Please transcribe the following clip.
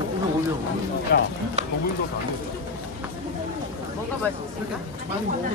야, 너무 힘들어서 안 돼. 뭐가 맛있을까?